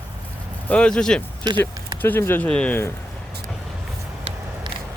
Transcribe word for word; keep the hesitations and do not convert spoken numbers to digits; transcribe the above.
어, 조심, 조심, 조심, 조심.